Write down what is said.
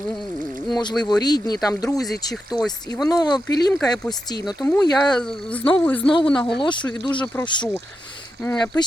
Можливо, рідні, там, друзі чи хтось, і воно пілімкає постійно. Тому я знову і знову наголошую і дуже прошу.